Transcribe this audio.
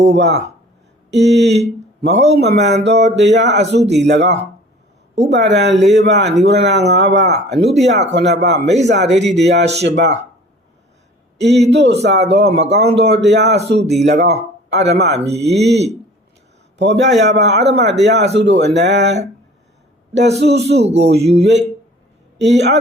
ပါး ဤမဟုတ်မမှန်သောတရားအစုသည်၎င်း၊ ဥပါဒါန်၄ပါး၊ နီဝရဏ၅ပါး၊ အနုသယ7ပါး၊ မိစ္ဆာဒိဋ္ဌိတရား၈ပါး ဤသို့စသောမကောင်းသောတရားအစုသည်၎င်း အဓမ္မမည်၏။ ဖော်ပြရာပါအဓမ္မတရားအစုတို့အနက် တစုစုကိုယူ၍ ဤအ